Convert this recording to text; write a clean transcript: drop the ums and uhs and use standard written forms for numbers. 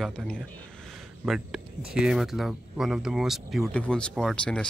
आता नहीं है, बट ये मतलब one of the most beautiful spots in.